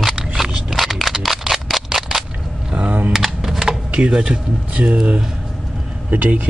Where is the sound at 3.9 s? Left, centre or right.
Right.